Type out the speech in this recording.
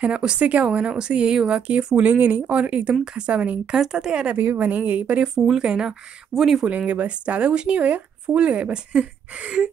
है ना। उससे क्या होगा ना, उससे यही होगा कि ये फूलेंगे नहीं और एकदम खस्ता बनेंगे। खस्ता तो यार अभी भी बनेंगे ही, पर ये फूल गए ना वो नहीं फूलेंगे, बस ज़्यादा कुछ नहीं होया, फूल गए बस।